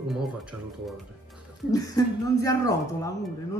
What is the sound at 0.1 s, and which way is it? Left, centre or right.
Speech, centre.